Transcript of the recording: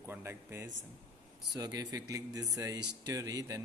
Contact page. So okay, if you click this history, then